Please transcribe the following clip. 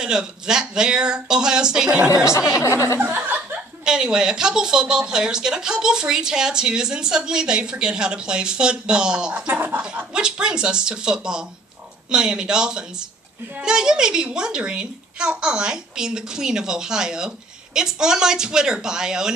Of that there Ohio State University. Anyway, a couple football players get a couple free tattoos and suddenly they forget how to play football. Which brings us to football. Miami Dolphins. Now you may be wondering how I, being the Queen of Ohio, it's on my Twitter bio and